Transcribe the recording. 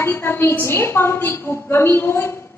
તમને જે પંક્તિ ખૂબ ગમી હોય.